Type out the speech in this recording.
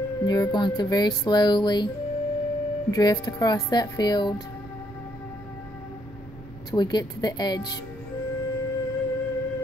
You're going to very slowly drift across that field till we get to the edge.